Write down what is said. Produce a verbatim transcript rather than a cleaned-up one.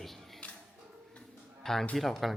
ทางที่เรากำลัง